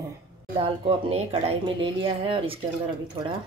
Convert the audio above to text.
दाल को अपने कढ़ाई में ले लिया है और इसके अंदर अभी थोड़ा।